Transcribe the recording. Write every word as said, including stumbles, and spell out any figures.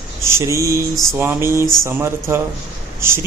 Shri Swami Samarth. Shri.